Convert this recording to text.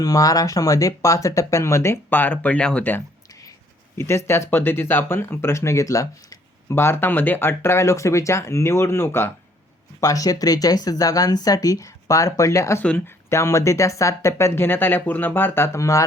महाराष्ट्रामध्ये 5 टप्प्यांमध्ये पार पडल्या होत्या. इथेच त्याच पद्धतीचा आपण प्रश्न घेतला. भारतामध्ये 18व्या लोकसभेच्या निवडणुका 543 जागांसाठी पार पडल्या असून त्यामध्ये त्या 7 टप्प्यात घेण्यात आल्या पूर्ण भारतात.